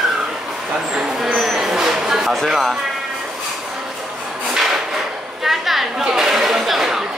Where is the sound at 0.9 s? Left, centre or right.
Centre.